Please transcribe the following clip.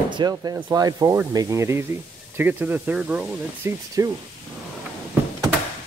Tilt and slide forward, making it easy to get to the third row that seats two.